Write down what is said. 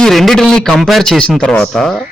ఈ రెండింటిని కంపేర్ చేసిన తర్వాత.